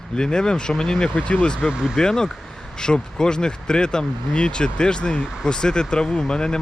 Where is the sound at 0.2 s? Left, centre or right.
Left.